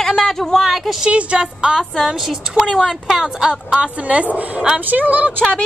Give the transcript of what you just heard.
Imagine why, because she's just awesome. She's 21 pounds of awesomeness. She's a little chubby.